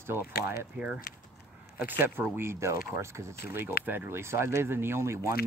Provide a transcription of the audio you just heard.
Still apply up here, except for weed though, of course, because it's illegal federally. So I live in the only one.